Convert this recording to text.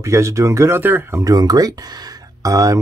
Hope you guys are doing good out there. I'm doing great. I'm